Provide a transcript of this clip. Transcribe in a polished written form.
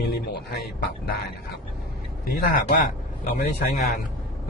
มีรีโมทให้ปรับได้นะครับ ทีนี้ถ้าหากว่าเราไม่ได้ใช้งาน